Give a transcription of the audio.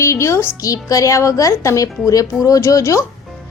Video skip કર્યા વગર તમે પૂરેપૂરો જોજો.